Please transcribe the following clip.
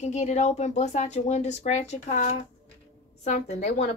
Can get it open, bust out your window, scratch your car, something. They want to